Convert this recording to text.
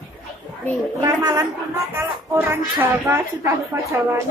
Nih, ramalan kuno kalau orang Jawa sudah lupa Jawa.